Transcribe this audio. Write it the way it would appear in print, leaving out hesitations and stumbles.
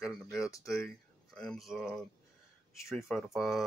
Got in the mail today from Amazon. Street Fighter 5.